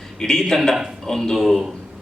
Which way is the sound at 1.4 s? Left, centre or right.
Centre.